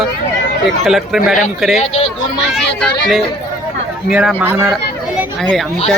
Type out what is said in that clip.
एक कलेक्टर मॅडमकडे आपले निवाडा मागणार आहे आमच्या.